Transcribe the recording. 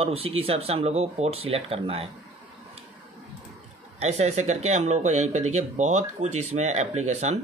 और उसी के हिसाब से हम लोगों को पोर्ट सिलेक्ट करना है। ऐसे ऐसे करके हम लोगों को यहीं पे देखिए बहुत कुछ इसमें एप्लीकेशन।